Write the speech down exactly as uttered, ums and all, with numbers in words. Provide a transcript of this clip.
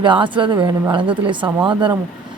ஆசீர்வாதம் வேணுமே. அலங்கத்திலே சமாதானமும்.